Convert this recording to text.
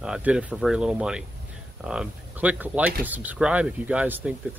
Did it for very little money. Click like and subscribe if you guys think that